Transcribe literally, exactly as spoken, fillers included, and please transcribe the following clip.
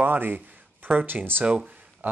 Body protein. So